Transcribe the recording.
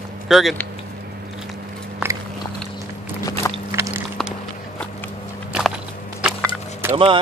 Kurgan. Come on.